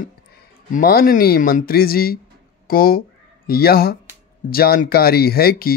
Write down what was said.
माननीय मंत्री जी को यह जानकारी है कि।